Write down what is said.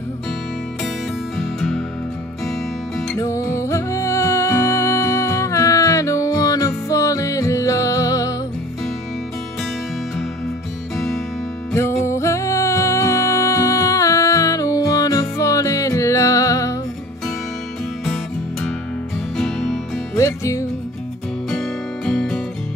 No, I don't wanna fall in love. No, I don't wanna fall in love with you.